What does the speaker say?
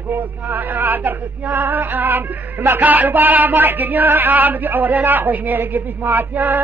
Koska derxistiya me kar û bara ma kiriya min dî orêna xwe ji mêrekî pişmatiya.